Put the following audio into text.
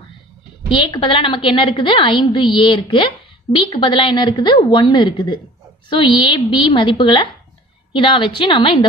ஏக்கு பதிலாக நமக்கு என்ன இருக்குது? 5a இருக்குது. பிக்கு பதிலாக என்ன இருக்குது? 1 இருக்குது. ஸோ ஏ பி மதிப்புகளை இதாக வச்சு நம்ம இந்த